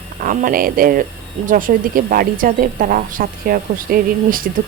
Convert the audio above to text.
মানে এদের যশোরের দিকে বাড়ি যাদের, তারা সাতক্ষীরা ঘোষের মিষ্টির দোকান।